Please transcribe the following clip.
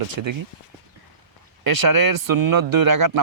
হচ্ছে দেখি এশারের সুন্নত 2 রাকাত।